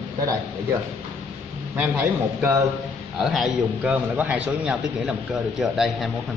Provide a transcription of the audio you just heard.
Tới đây, được chưa? Mấy em thấy một cơ ở hai vùng cơ mà nó có hai số giống nhau, tức nghĩa là một cơ, được chưa? Đây 21.